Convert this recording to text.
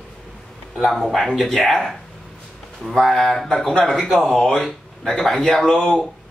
Là một bạn dịch giả, và cũng đây là cái cơ hội để các bạn giao lưu.